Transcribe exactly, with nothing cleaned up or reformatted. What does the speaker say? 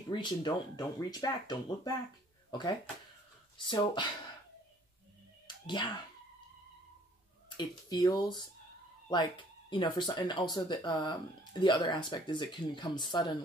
Reaching, don't, don't reach back. Don't look back. Okay. So yeah, it feels like, you know, for some, and also the, um, the other aspect is it can come suddenly.